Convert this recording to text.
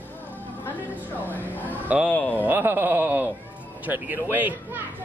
Under the stroller. Oh, oh. Tried to get away.